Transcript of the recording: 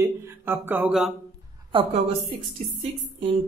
आपका होगा 66।